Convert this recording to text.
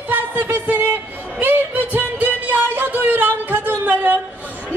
Felsefesini bir bütün dünyaya duyuran kadınların.